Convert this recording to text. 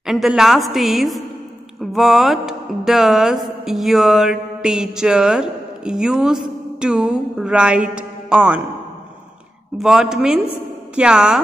And the last is, what does your teacher use to write on? What means क्या.